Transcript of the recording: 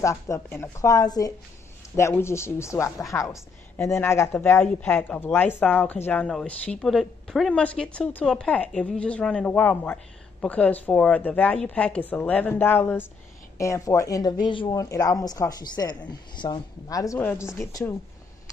Stocked up in the closet that we just use throughout the house. And then I got the value pack of Lysol, because y'all know it's cheaper to pretty much get two to a pack if you just run into Walmart. Because for the value pack, it's $11. And for an individual, it almost costs you $7. So might as well just get two.